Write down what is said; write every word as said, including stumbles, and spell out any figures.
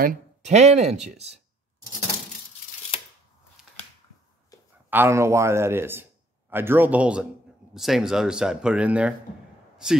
ten inches. I don't know why that is. I drilled the holes the same as the other side, put it in there. See.